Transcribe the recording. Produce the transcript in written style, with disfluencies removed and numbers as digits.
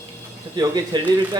자, 또 여기에 젤리를 짜.